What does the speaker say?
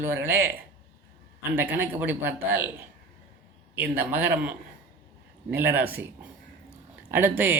சொல்வார்களே, அந்த கணக்குப்படி பார்த்தால் இந்த மகரம் நிலராசி. அடுத்து